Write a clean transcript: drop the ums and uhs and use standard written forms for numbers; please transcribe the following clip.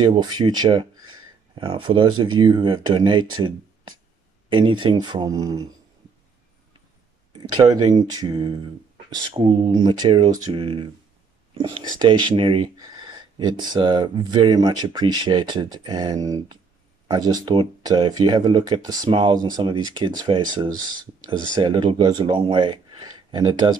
Future. For those of you who have donated anything from clothing to school materials to stationery, it's very much appreciated. And I just thought if you have a look at the smiles on some of these kids' faces, as I say, a little goes a long way, and it does.